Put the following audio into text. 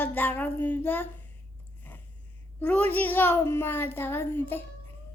나갔는데 로지가 엄마가 나갔는데.